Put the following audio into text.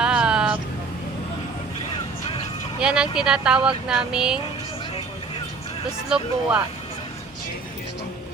Yan ang tinatawag naming tuslob buwa.